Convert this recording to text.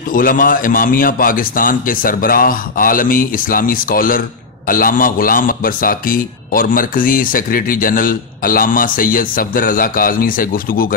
उलमा इमामिया पाकिस्तान के सरबराह आलमी इस्लामी स्कॉलर अल्लामा ग़ुलाम अकबर साकी और मरकज़ी सेक्रेटरी जनरल अल्लामा सैयद सफदर रज़ा काज़मी से गुफ्तगू।